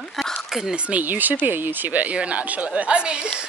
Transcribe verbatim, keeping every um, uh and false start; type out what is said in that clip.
Oh, goodness me, you should be a YouTuber. You're a natural at this. I mean...